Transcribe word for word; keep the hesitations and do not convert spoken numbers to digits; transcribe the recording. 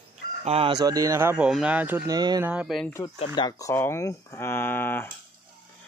อ่าสวัสดีนะครับผมนะชุดนี้นะเป็นชุดกับดักของอ่า